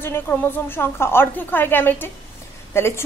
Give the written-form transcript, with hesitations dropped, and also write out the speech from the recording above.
Chromosome সংখ্যা অর্ধেক হয় গ্যামেটে। তাহলে।